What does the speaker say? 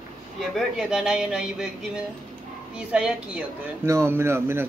Your birthday gone and yuh nuh even give mi piece of your cake, eh? No, mi nuh.